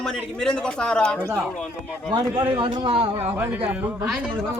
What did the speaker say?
మీరెందుకు వస్తారా? వాడి మాత్రం.